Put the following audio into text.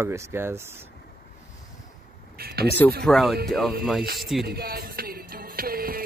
Progress, guys. I'm so proud of my student.